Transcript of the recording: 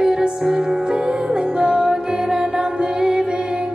Bittersweet feeling longing and I'm leaving.